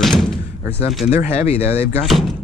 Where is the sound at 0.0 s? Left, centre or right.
Centre.